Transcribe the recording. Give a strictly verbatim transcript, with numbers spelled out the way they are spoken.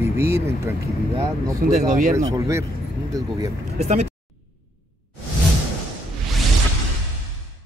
Vivir en tranquilidad, no Es un pueda desgobierno. resolver un desgobierno. Está.